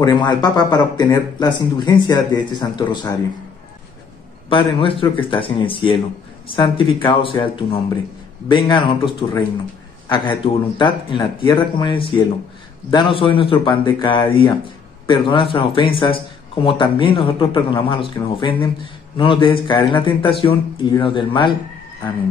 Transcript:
Oremos al Papa para obtener las indulgencias de este Santo Rosario. Padre nuestro que estás en el cielo, santificado sea tu nombre. Venga a nosotros tu reino. Hágase tu voluntad en la tierra como en el cielo. Danos hoy nuestro pan de cada día. Perdona nuestras ofensas, como también nosotros perdonamos a los que nos ofenden. No nos dejes caer en la tentación y líbranos del mal. Amén.